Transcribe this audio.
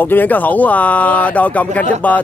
Một trong những cầu thủ đôi công Khanh Super.